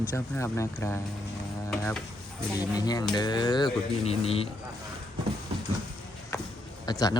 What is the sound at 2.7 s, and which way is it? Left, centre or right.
A man's voice, centre.